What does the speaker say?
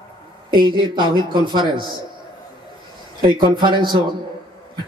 Ei je Tawhid conference, ei conference-or